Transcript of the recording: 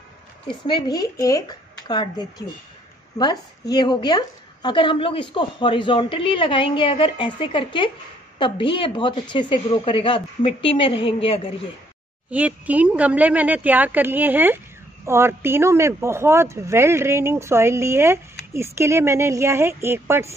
इसमें भी एक काट देती हूँ, बस ये हो गया। अगर हम लोग इसको हॉरिजॉन्टली लगाएंगे अगर ऐसे करके, तब भी ये बहुत अच्छे से ग्रो करेगा, मिट्टी में रहेंगे अगर ये। ये 3 गमले मैंने तैयार कर लिए हैं और तीनों में बहुत well draining soil ली है। इसके लिए मैंने लिया है 1 पार्ट।